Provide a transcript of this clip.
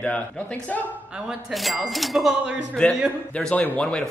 You don't think so? I want 10,000 followers from you. There's only one way to